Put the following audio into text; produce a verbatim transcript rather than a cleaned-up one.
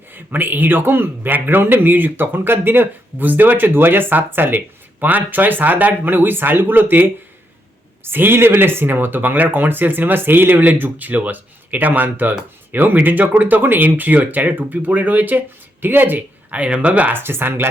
মানে এইরকম ব্যাকগ্রাউন্ডে মিউজিক তখনকার দিনে, বুঝতে পারছো, দু হাজার সাত সালে, পাঁচ ছয় সাত আট, মানে ওই সালগুলোতে সেই লেভেলের সিনেমা হতো, বাংলার কমার্শিয়াল সিনেমা সেই লেভেলের যুগ ছিল বস, এটা মানতে হবে। এবং মিঠুন চক্রবর্তী তখন এন্ট্রি হচ্ছে, আরে টুপি পরে রয়েছে, ঠিক আছে, আর এরমভাবে আসছে সানগ্লাস।